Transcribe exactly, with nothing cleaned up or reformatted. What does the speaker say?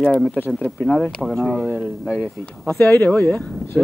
Ya de meterse entre pinares para que no dé el airecillo. Hace aire hoy, ¿eh? Sí.